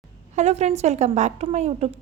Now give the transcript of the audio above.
Hello friends, welcome back to my YouTube.